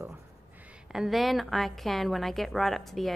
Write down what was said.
And then I can, when I get right up to the